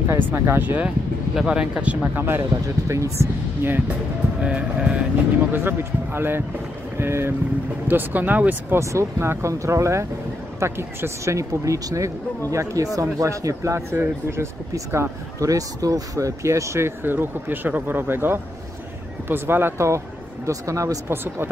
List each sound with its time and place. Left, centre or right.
0.3 s speech: right
1.3 s speech: centre
2.1 s speech: right
2.9 s speech: right
4.4 s speech: centre
5.5 s speech: right
8.7 s speech: right
11.3 s speech: right
17.0 s speech: right
20.4 s speech: right
21.1 s speech: right